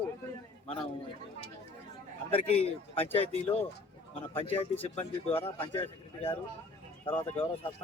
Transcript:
మనం అందరికీ పంచాయతీలో మన పంచాయతీ సిబ్బంది ద్వారా పంచాయతీ సెక్రటరీ గారు, తర్వాత గౌరవ సర్పంచ్.